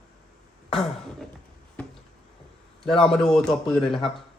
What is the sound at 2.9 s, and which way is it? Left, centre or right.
Speech, centre.